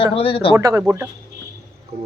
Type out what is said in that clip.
বোর্ডটা কই, বোর্ডটা?